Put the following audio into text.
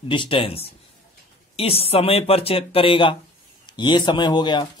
Distance इस समय पर चेक करेगा, ये समय हो गया।